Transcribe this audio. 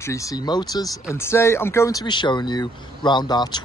GC Motors, and today I'm going to be showing you round our